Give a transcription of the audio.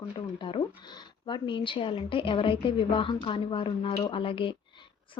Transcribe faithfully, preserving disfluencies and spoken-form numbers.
ఉంటారు. వాటిని ఏం చేయాలంటే ఎవరైతే వివాహం కాని వారు ఉన్నారో అలాగే.